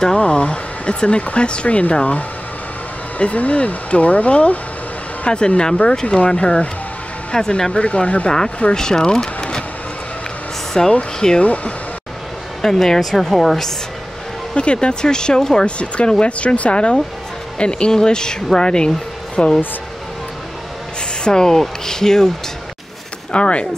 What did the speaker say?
Doll. It's an equestrian doll. Isn't it adorable? Has a number to go on her, has a number to go on her back for a show. So cute. And there's her horse. Look at, that's her show horse. It's got a Western saddle and English riding clothes. So cute. All right.